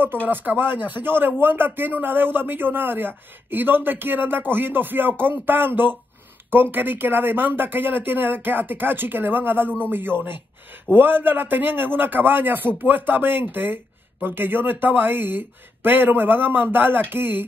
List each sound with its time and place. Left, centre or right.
0.0 s a man's voice: right